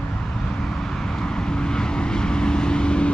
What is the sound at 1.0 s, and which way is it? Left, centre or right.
Vehicle, centre.